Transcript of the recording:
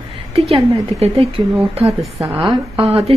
Digər məntəqədə günortadırsa, adi.